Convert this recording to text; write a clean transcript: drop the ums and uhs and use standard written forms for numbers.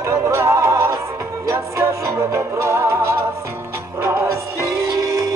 Этот раз, я скажу в этот раз, прости.